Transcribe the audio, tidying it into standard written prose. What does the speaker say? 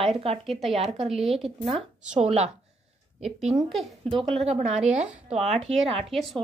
Wire काट के तैयार कर लिए, कितना 16, ये पिंक दो कलर का बना रहे हैं, तो 8 ये 8 ये 16।